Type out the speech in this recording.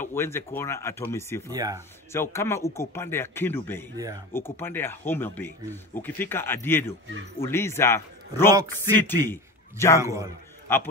Uenze kuona Atomi Sifa. So kama uko upande ya Kendu Bay, uko upande ya Homa Bay, ukifika Adiedo, uliza Rock City Jungle. Hapo.